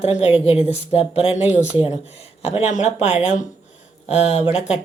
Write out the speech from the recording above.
കഴുകരുത്, scrubber തന്നെ use ചെയ്യണം. അപ്പോൾ നമ്മളെ പഴം ഇവിടെ.